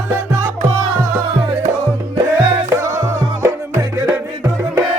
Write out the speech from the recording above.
না পায় অন্বেষণ। মেঘের বিদ্যুৎ।